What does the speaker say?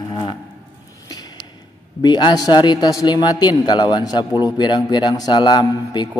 Bi asyari taslimatin kalawan 10 pirang-pirang salam.